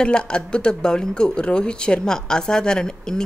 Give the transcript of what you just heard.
అద్భుత బౌలింగ్కు రోహిత్ శర్మ అసాధారణ ఇన్నింగ్స్.